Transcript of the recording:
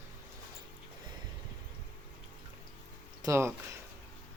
Так.